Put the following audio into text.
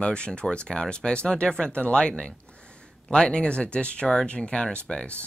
Motion towards counterspace, no different than lightning. Lightning is a discharge in counterspace.